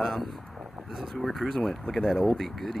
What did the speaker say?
This is who we're cruising with. Look at that oldie goodie.